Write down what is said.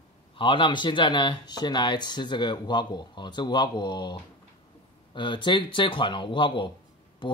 好，那么现在呢，先来吃这个无花果哦。这无花果，这款哦，无花果。